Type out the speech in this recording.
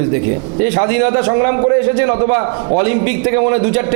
দেখে। এই স্বাধীনতা সংগ্রাম করে এসেছেন অথবা অলিম্পিক থেকে মনে হয় দু চারটে।